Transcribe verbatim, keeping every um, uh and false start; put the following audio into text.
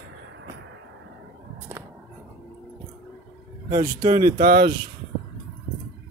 Rajouter un étage.